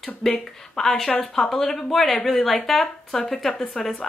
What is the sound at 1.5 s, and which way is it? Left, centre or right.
A woman's voice, centre.